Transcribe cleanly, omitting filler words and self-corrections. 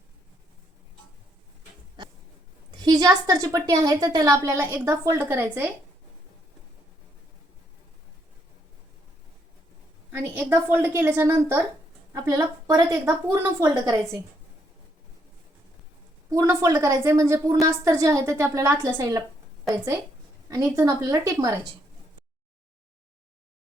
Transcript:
ही जी अस्तरची पट्टी आहे तर त्याला आपल्याला एकदा फोल्ड करायचंय आणि एकदा फोल्ड केल्याच्या नंतर आपल्याला परत एकदा पूर्ण फोल्ड करायचे. पूर्ण फोल्ड करायचे म्हणजे पूर्ण अस्तर जे आहे तर ते आपल्याला आतल्या साईडला करायचंय आणि इथून आपल्याला टिप मारायची.